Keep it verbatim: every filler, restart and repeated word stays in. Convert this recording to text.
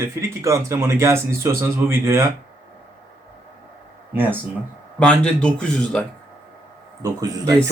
Free kick antrenmanı gelsin istiyorsanız bu videoya ne yazsınlar? Bence dokuz yüz like. dokuz yüz like.